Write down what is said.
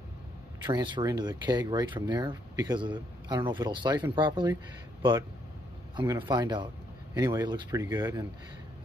transfer into the keg right from there because of the, I don't know if it'll siphon properly, but I'm going to find out. Anyway, it looks pretty good, and